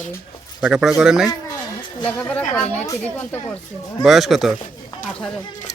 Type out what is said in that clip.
লেখাপড়া করেন নাই? লেখাপড়া করি নাই, 3 পর্যন্ত করছি। বয়স কত? 18।